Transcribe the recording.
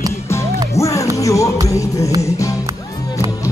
When your baby.